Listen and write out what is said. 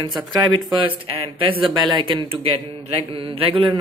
Subscribe it first and press the bell icon to get regular.